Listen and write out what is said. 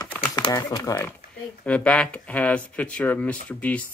What's the back look like? Big. And the back has a picture of Mr. Beast.